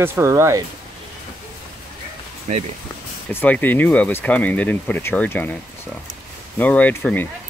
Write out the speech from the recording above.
Us for a ride. Maybe. It's like they knew I was coming. They didn't put a charge on it, so no ride for me.